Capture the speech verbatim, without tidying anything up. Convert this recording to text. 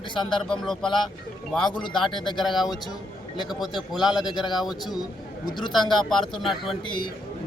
సందర్భం లోపల వాగులు దాటే దగ్గర కావచ్చు, లేకపోతే పొలాల దగ్గర కావచ్చు, ఉధృతంగా పారుతున్నటువంటి.